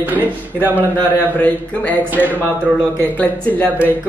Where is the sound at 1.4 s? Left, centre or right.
Centre.